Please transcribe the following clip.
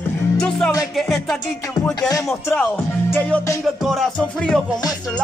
Tú sabes que está aquí que fue que he demostrado que yo tengo el corazón frío como es el.